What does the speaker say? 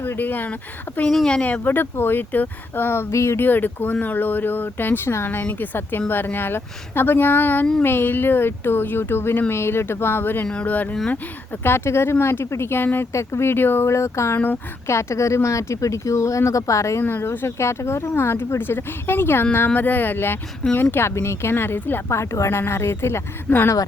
വിടുകയാണ്. അപ്പോൾ ഇനി ഞാൻ എവിടെ പോയിട്ട് വീഡിയോ എടുക്കുമെന്നുള്ളൊരു ടെൻഷനാണ് എനിക്ക് സത്യം പറഞ്ഞാൽ. അപ്പോൾ ഞാൻ മെയിൽ ഇട്ടു, യൂട്യൂബിന് മെയിലിട്ടപ്പോൾ അവരെന്നോട് പറയുന്നത് കാറ്റഗറി മാറ്റി പിടിക്കാൻ ടെക് വീഡിയോകൾ കാണൂ, കാറ്റഗറി മാറ്റി പിടിക്കൂ എന്നൊക്കെ പറയുന്നുണ്ട്. പക്ഷേ കാറ്റഗറി മാറ്റി പിടിച്ചിട്ട് എനിക്ക് ഒന്നാമതല്ലേ എനിക്ക് അഭിനയിക്കാൻ അറിയത്തില്ല, പാട്ട് പാടാൻ അറിയത്തില്ല, നുണ.